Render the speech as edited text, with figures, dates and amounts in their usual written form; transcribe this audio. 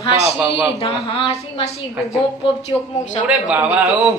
হাসি মাসি গোপ চোখ মুখ সব। ওরে বাবা, ও।